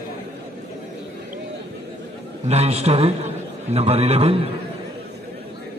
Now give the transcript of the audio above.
9 স্টারের নাম্বার 11।